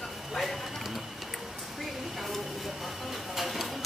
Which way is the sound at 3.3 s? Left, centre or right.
Centre.